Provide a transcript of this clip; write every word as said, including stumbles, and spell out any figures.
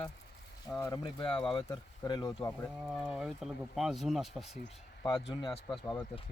અ, રમણીકભાઈ, આ વાવેતર કરેલું હતું આપણે? આ વાવેતર લગભગ પાંચ જૂન આસપાસ થયું છે. પાંચ જૂનની આસપાસ વાવેતર થયું.